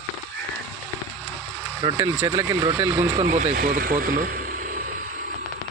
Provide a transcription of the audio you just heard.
రొట్టెలు చేతులకి రొట్టెలు గుంజుకొని పోతాయి కోతులు.